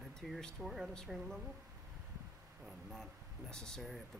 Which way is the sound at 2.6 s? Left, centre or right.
Centre.